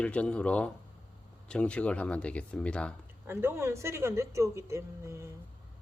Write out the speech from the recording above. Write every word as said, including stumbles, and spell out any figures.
전후로 정식을 하면 되겠습니다. 안동은 서리가 늦게 오기 때문에.